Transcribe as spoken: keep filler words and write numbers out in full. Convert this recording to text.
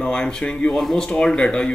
Now I am showing you almost all data. You